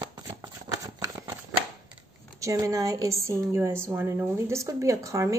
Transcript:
Gemini is seeing you as one and only. This could be a karmic.